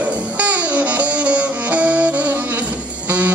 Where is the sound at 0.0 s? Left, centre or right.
Right.